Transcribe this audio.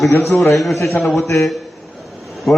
మీకు తెలుసు, రైల్వే స్టేషన్లో పోతే.